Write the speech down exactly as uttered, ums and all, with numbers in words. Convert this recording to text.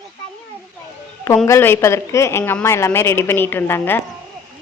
பொங்கல் வைப்பதற்கு எங்கள் அம்மா எல்லாமே ரெடி பண்ணிகிட்டு இருந்தாங்க.